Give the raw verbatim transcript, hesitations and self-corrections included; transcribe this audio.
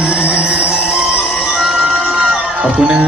ขอบคุณนะฮะ